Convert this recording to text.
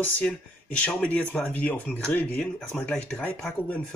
Ich schaue mir die jetzt mal an, wie die auf den Grill gehen. Erstmal gleich 3 Packungen.